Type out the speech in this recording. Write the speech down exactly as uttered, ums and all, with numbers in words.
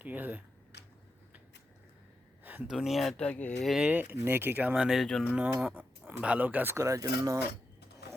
ঠিক আছে, দুনিয়াটাকে নেকি কামানোর জন্য, ভালো কাজ করার জন্য।